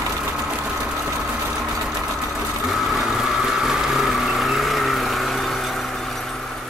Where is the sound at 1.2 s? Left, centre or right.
Right.